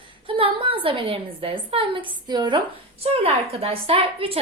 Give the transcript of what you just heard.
Hemen malzemelerimizi de saymak istiyorum. Şöyle arkadaşlar, 3